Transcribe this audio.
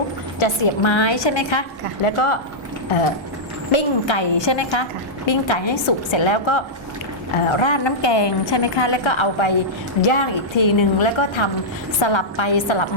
จะเสียบไม้ใช่ไหมคะ ค่ะ แล้วก็ ปิ้งไก่ใช่ไหมคะ ค่ะ ปิ้งไก่ให้สุกเสร็จแล้วก็ ราดน้ำแกงใช่ไหมคะ แล้วก็เอาไปย่างอีกทีหนึ่งแล้วก็ทำสลับไปสลับ